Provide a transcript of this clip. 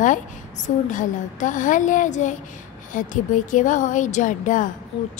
સૂંઢ હલાવતા હાલ્યા જાય. હાથીભાઈ કેવા હોય? જાડા, ઊંચા.